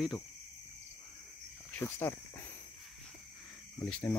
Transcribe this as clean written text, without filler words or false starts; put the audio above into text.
Dito. Action star. Malis na yung